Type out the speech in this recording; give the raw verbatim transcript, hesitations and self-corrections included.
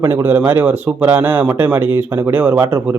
பண்ணி கொடுக்குற மாதிரி ஒரு சூப்பரான மொட்டை மாடிக்கு யூஸ் பண்ணக்கூடிய ஒரு வாட்டர் ப்ரூஃப்.